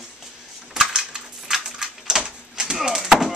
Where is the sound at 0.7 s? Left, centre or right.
Centre.